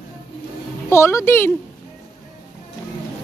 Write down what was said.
Polo din.